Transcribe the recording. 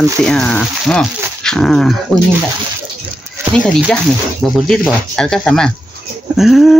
Cantik ah. Oh. Ah. Oh, ini enggak. Ini Khadijah nih, bordir bawah. Harga sama. Ah.